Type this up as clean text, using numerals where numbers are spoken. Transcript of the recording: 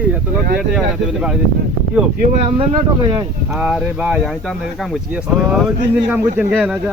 এত লোক দিয়ে টিয়া না বলে বাড়ি দিস না। কি ভাই, আমরা না টাকা। আরে ভাই, আমি তো আপনাকে কাম করছি। ও, 3 দিন কাম করছেন কেন?